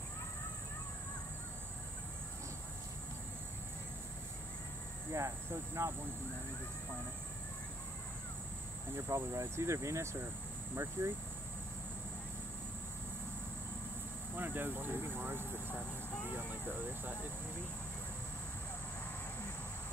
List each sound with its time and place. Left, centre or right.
5.1 s speech: right
8.9 s speech: right
14.3 s speech: right